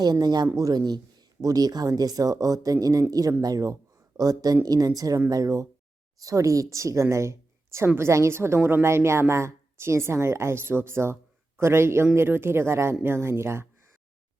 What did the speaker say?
하였느냐 물으니 무리 가운데서 어떤 이는 이런 말로 어떤 이는 저런 말로 소리치거늘 천부장이 소동으로 말미암아 진상을 알 수 없어 그를 영내로 데려가라 명하니라.